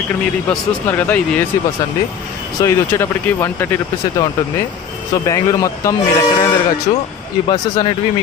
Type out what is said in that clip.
ఇక్కడ మీరు ఈ బస్సు చూస్తున్నారు కదా, ఇది ఏసీ బస్ అండి. సో ఇది వచ్చేటప్పటికి 130 రూపీస్ అయితే ఉంటుంది. సో బెంగళూరు మొత్తం మీరు ఎక్కడైనా తిరగచ్చు. ఈ బస్సెస్ అనేటివి.